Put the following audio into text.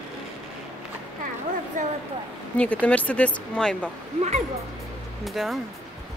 А, вот золотой. Ник, это Мерседес Майбах. Майбах? Да.